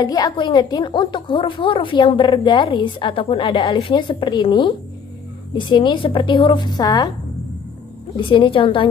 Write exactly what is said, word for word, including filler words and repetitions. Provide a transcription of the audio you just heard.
Lagi aku ingetin untuk huruf-huruf yang bergaris ataupun ada alifnya seperti ini. Di sini seperti huruf sa. Di sini contohnya.